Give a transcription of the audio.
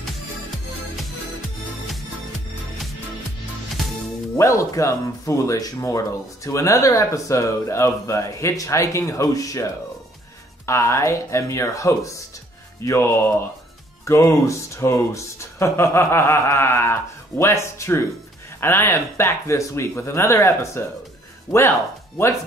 Welcome, foolish mortals, to another episode of the Hitchhiking Host Show. I am your host, your ghost host, Wes Troop, and I am back this week with another episode. Well, what's